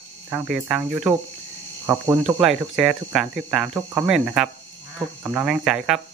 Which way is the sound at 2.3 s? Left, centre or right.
Centre.